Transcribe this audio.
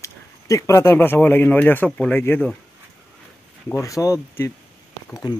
Thik para time para sabo lage, nohoile sob polai diye toh. Ghor sob te cocoon.